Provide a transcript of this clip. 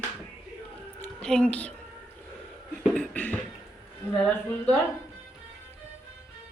Thank you. দাদা সুন্দর।